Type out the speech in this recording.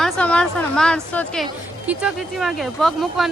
માણસો માણસો ને માણસો જ કે ખીચો ખીચીમાં કે પગ મૂકવાની.